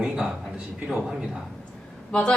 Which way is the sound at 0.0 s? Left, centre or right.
Centre.